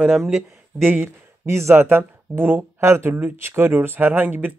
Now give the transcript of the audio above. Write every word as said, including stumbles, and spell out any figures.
Önemli değil. Biz zaten bunu her türlü çıkarıyoruz. Herhangi bir